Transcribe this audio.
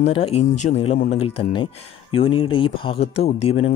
1.5 inch നീളമുണ്ടെങ്കിൽ തന്നെ യോനിയുടെ ഈ ഭാഗത്ത് ഉദ്ദീപനങ്ങൾ.